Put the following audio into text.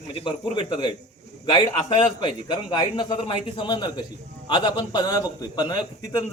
म्हणजे भरपूर भेटतात गाईड. गाईड असायलाच पाहिजे, कारण गाईड नसला तर माहिती समजणार कशी? आज आपण पन्हाळा बघतोय, पन्हाळा किती तर.